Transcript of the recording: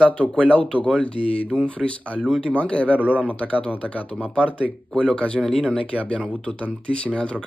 Stato quell'autogol di Dumfries all'ultimo, anche è vero, loro hanno attaccato, ma a parte quell'occasione lì non è che abbiano avuto tantissime altre